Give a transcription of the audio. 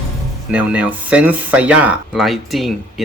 แนวเซนไซยา Rising.